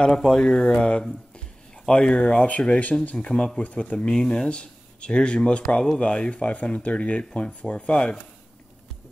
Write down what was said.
Add up all your observations and come up with what the mean is. So here's your most probable value, 538.45.